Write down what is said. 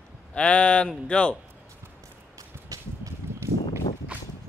And go.